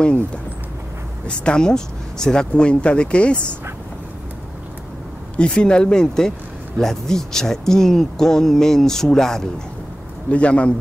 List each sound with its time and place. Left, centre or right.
1.2 s speech: centre
5.3 s speech: centre
10.3 s a man's voice: left